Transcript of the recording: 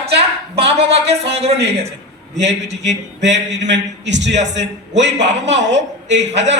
বাচ্চা মা বাবাকে সঙ্গে করে নিয়ে গেছে, VIP ticket, VIP treatment, history আসছেন। ওই বাবা মাও এই হাজার।